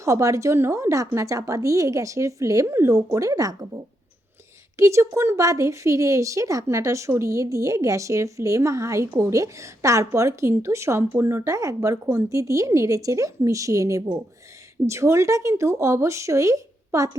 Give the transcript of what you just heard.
হবার জন্য ঢাকনা চাপা দিয়ে গ্যাসের ফ্লেম লো করে রাখবো। কিছুক্ষণ বাদে ফিরে এসে ঢাকনাটা সরিয়ে দিয়ে গ্যাসের ফ্লেম হাই করে তারপর কিন্তু সম্পূর্ণটা একবার খুন্তি দিয়ে নেড়ে চেড়ে মিশিয়ে নেব। ঝোলটা কিন্তু অবশ্যই পাতলা।